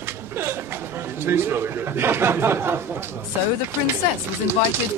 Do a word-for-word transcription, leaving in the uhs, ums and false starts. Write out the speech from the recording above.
It tastes really good. So the princess was invited.